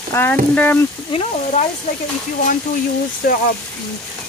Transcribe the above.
And you know, rice, like if you want to use